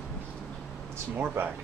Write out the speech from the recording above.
It's Morbach.